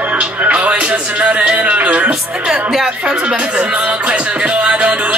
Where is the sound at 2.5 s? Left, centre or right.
Centre.